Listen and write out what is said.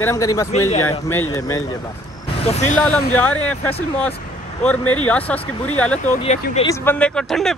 गरम करी बस मिल जाए, मिल जाए, मिल जाए बस। तो फिलहाल हम जा रहे हैं फैसल मॉस्क और मेरी हंस हंस की बुरी हालत हो गई है क्योंकि इस बंदे को ठंडे।